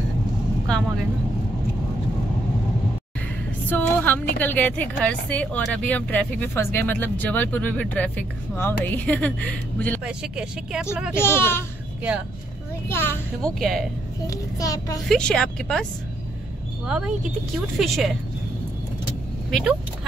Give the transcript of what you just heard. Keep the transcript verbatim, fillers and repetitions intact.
काम आ गए ना। सो, हम निकल गए थे घर से और अभी हम ट्रैफिक में फंस गए, मतलब जबलपुर में भी ट्रैफिक। वाह भाई। मुझे पैसे कैसे कैप लगा के घूम रहे? क्या वो क्या है? फिश है आपके पास? वाह भाई कितनी क्यूट फिश है बेटू।